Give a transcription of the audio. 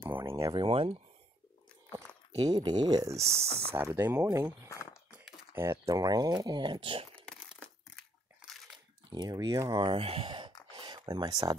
Morning, everyone. It is Saturday morning at the ranch. Here we are with my